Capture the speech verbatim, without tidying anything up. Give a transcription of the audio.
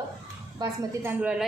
Basmati तांदूळाला.